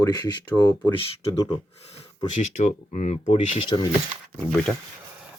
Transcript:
পরিশিষ্ট দুটো, পরিশিষ্ট মিলে বইটা।